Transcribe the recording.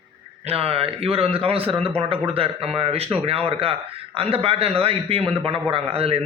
இவர் வந்து கமல் சார் வந்து போனட்டம் கொடுத்தார் நம்ம விஷ்ணுவுக்கு, ஞாபகம் இருக்கா? அந்த பேட்டர்னில் தான் இப்பயும் வந்து பண்ண போகிறாங்க. அதில்.